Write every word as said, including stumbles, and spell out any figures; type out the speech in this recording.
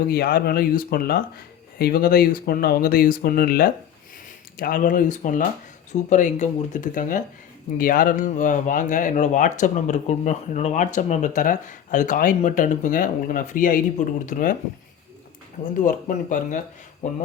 இவங்க யார் வேணாலும் யூஸ் பண்ணலாம். இவங்க தான் யூஸ் பண்ணணும், அவங்க தான் யூஸ் பண்ணணும் இல்லை, யார் வேணாலும் யூஸ் பண்ணலாம். சூப்பராக இன்கம் கொடுத்துட்ருக்காங்க. இங்கே யாராலும் வாங்க. என்னோடய வாட்ஸ்அப் நம்பர் என்னோடய வாட்ஸ்அப் நம்பர் தரேன். அதுக்கு காயின் மட்டும் அனுப்புங்க. உங்களுக்கு நான் ஃப்ரீயாக ஐடி போட்டு கொடுத்துருவேன். வந்து ஒர்க் பண்ணி பாருங்கள். ஒன்.